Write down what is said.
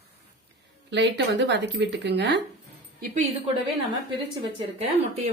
லைட்டை வந்து வதக்கி விட்டுக்குங்க. இப்போ இது கூடவே நம்ம பிரிச்சு வச்சிருக்க முட்டையை